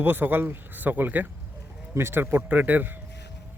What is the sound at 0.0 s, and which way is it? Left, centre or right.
A man's voice, right.